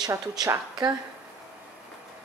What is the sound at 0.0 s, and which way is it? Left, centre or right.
Speech, right.